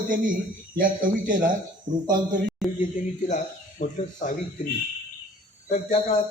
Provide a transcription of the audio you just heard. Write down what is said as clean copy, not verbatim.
त्यांनी या कवितेला रूपांतरित, म्हणजे त्यांनी तिला म्हटलं सावित्री. तर त्या काळात.